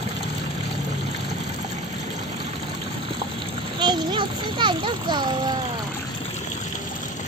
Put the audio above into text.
哎，你没有吃到你就走了。